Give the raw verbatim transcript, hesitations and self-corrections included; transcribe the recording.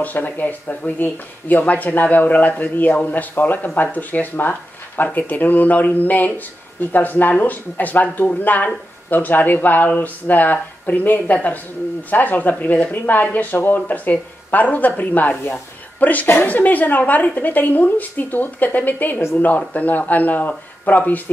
Són aquestes. Vull dir, jo vaig anar a veure l'altre dia a una escola que em va entusiasmar perquè tenen un hort immens i que els nanos es van tornant, doncs ara va els de primer, de tercer, saps? Els de primer de primària, segon, tercer, parlo de primària. Però és que a més a més en el barri també tenim un institut que també tenen un hort en el, en el propi institut.